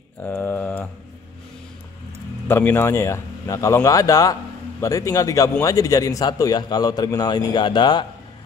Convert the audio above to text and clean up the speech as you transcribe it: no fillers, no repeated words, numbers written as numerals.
terminalnya ya. Nah, kalau nggak ada, berarti tinggal digabung aja dijadiin satu ya. Kalau terminal ini nggak ada,